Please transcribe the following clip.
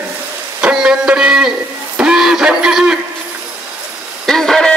국민들이 비정규직 인사를.